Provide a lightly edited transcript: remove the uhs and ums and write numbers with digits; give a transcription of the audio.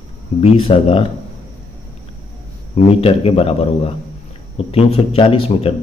20,000 metre के बराबर होगा। तो 340 मीटर।